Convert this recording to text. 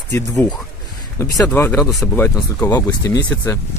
52. Но 52 градуса бывает у нас только в августе месяце.